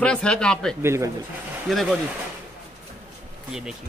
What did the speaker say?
Difference है कहाँ पे। बिल्कुल बिल्कुल। ये देखो जी, ये देखिए।